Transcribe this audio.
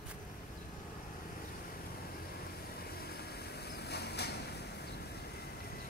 (no speech)